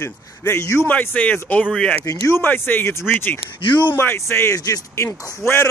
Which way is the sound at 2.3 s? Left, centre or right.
Left.